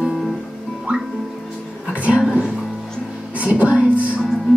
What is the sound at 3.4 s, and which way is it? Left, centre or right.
Music, right.